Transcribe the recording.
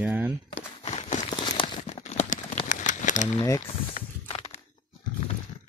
Yan. So next.